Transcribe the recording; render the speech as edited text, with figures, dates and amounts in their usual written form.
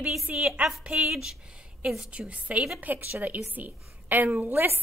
B, C, F page is to say the picture that you see and listen.